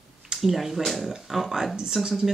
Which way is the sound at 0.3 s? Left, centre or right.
Centre.